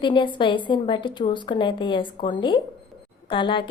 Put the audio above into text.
తినే స్పైసీని బట్టి చూసుకుని అయితే వేసుకోండి. అలాగే.